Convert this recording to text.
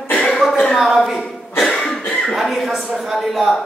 זה כותל מערבי. אני חס וחלילה.